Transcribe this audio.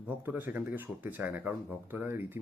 ভক্তরা সেখান থেকে সরতে চায় না, কারণ ভক্তরা।